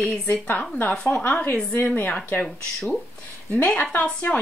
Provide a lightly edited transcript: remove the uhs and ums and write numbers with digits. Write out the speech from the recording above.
Des étampes, dans le fond, en résine et en caoutchouc. Mais attention,